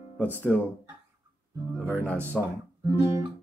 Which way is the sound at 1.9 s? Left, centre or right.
Left.